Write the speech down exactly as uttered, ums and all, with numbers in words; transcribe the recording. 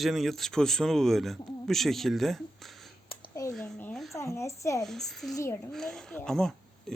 Ece'nin yatış pozisyonu bu böyle. Bu şekilde. Öyle. Sonra şöyle siliyorum ve gidiyor. Ama.